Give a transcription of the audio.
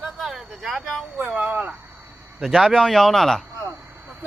သကြားပြောင်းဝယ်သွားပါလား။ သကြားပြောင်းရောင်းတာလား။ ဟုတ်။